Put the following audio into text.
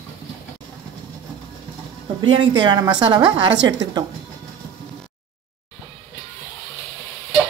இப்போ பிரியாணிக்கு தேவையான மசாலாவை அரைச்சி எடுத்துக்கிட்டோம்.